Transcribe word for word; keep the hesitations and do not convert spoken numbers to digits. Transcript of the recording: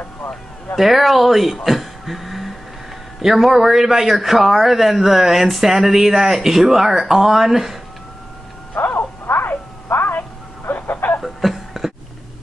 Daryl, you're more worried about your car than the insanity that you are on. Oh, hi. Bye.